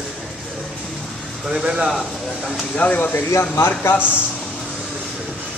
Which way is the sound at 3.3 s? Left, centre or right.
Left.